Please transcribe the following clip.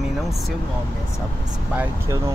Não sei o nome, esse bar que eu não.